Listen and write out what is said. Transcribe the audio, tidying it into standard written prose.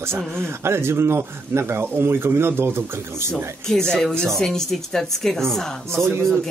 さ、あるいは自分のなんか思い込みの道徳観かもしれない。経済を優先にしてきたツケがさ、そういう。